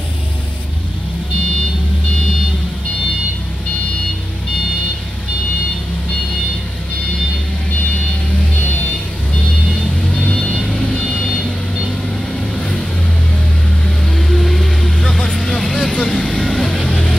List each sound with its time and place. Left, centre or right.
9.7 s vehicle: left
12.5 s vehicle: left
13.8 s vehicle: centre
15.0 s vehicle: left
16.8 s music: left